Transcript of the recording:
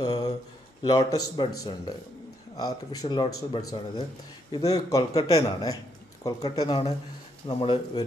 Lotus buds ഉണ്ട്, artificial lotus buds ആണിത്. ഇത് കൊൽക്കത്തയിൽ നിന്നാണ് നമ്മൾ.